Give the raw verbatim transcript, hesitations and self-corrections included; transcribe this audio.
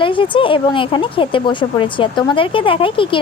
এসেছি এবং এখানে খেতে বসে পড়েছি। আর তোমাদেরকে দেখাই কী কী।